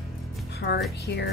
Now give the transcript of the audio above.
part here.